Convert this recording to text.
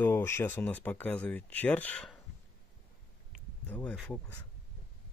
Сейчас у нас показывает charge. Давай фокус.